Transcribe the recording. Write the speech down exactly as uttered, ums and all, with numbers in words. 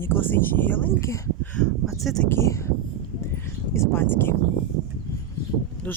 Класичні ялинки, а це такі іспанські. Дуже.